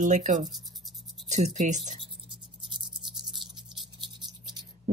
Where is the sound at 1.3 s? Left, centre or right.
Right.